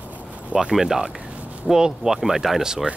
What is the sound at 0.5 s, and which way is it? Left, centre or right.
Speech, centre.